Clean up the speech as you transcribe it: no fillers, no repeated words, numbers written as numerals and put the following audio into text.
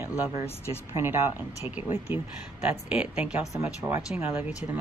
Lovers. Just print it out and take it with you. That's it. Thank y'all so much for watching. I love you to the moon.